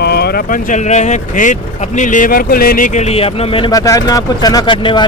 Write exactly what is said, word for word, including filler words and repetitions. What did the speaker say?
और अपन चल रहे हैं खेत अपनी लेबर को लेने के लिए। अपना मैंने बताया ना आपको चना कटने वाले।